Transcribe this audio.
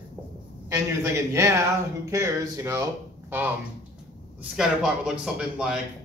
And you're thinking, yeah, who cares, you know? The scatter plot would look something like